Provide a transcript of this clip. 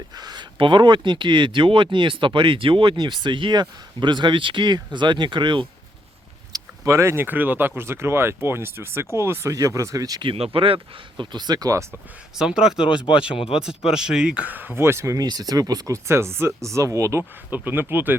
Поворотники діодні, стопорі діодні, все є, бризговички, задній крил. Передні крила також закривають повністю все колесо, є бризговички наперед, тобто все класно. Сам трактор, ось бачимо, 21 рік, 8 місяць випуску, це з заводу. Тобто не плутайте.